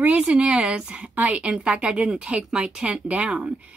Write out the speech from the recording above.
Reason is, in fact, I didn't take my tent down.